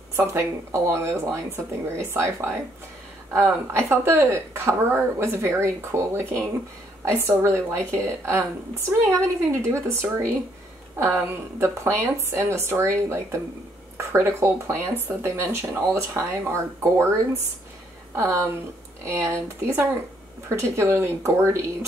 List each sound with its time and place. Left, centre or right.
0.1 s speech: right
18.1 s speech: right